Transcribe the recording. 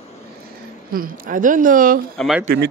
I don't know. Am I permitted?